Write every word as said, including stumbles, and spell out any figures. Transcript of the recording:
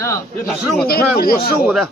十五块五，十五的。